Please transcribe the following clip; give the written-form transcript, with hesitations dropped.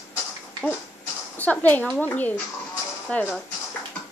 Oh, sapling, I want you. There we go.